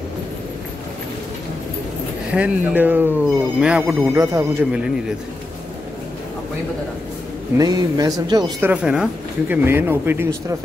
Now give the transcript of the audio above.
Hello, मैं आपको ढूंढ रहा था, आप मुझे मिल ही नहीं रहे थे। आपको नहीं पता था? नहीं, मैं समझा उस तरफ है ना, क्योंकि मेन OPD उस तरफ।